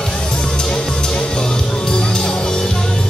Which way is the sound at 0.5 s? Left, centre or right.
Centre.